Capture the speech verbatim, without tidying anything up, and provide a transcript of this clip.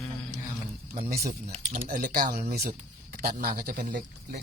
มันมันไม่สุดนะมันไอ้เลขเก้ามันไม่สุด ตัดมาก็จะเป็นเลขเลข